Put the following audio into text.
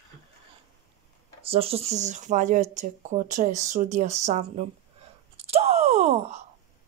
Zašto se zahvaljujete? Koča je sudija sa mnom. To!